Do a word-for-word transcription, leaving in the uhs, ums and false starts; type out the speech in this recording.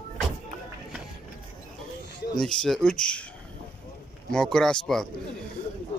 Nexia uch, мокрый asfalt.